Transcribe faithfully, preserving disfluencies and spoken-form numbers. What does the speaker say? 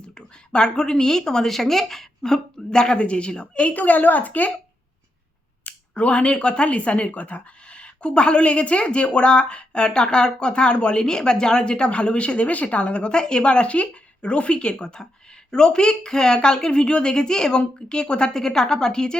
দুটো বার করে নিয়েই তোমাদের সঙ্গে দেখাতে চেয়েছিলাম। এই তো গেল আজকে রোহানের কথা, লিসানের কথা। খুব ভালো লেগেছে যে ওরা টাকার কথা আর বলেনি। এবার যারা যেটা ভালোবেসে দেবে সেটা আলাদা কথা। এবার আসি রফিকের কথা। রফিক কালকের ভিডিও দেখেছি এবং কে কোথার থেকে টাকা পাঠিয়েছে।